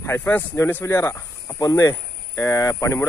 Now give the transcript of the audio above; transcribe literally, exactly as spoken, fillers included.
Hi friends, Johnis Valiyara. അപ്പോൾ ഒന്ന് പണിമുട.